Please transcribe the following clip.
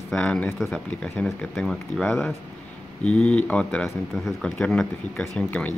Están estas aplicaciones que tengo activadas y otras. Entonces cualquier notificación que me